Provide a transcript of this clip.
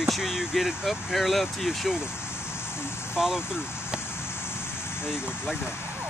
Make sure you get it up parallel to your shoulder and follow through. There you go, like that.